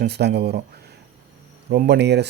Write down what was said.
தாங்க வரும். ரொம்ப நியரஸ்ட்.